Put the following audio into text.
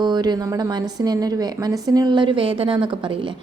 ഒരു നമ്മുടെ മനസ്സിന് തന്നെ ഒരു മനസ്സിനുള്ളൊരു വേദന എന്നൊക്കെ പറയില്ലേ.